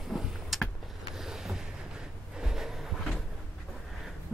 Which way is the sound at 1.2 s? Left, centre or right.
Centre.